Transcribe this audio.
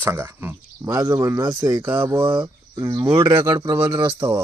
सांगा. माझं म्हणणं असं आहे का बुवा, मूळ रेकॉर्ड प्रमाणे रस्ता व्हावा.